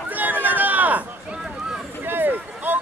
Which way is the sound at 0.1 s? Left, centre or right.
Right.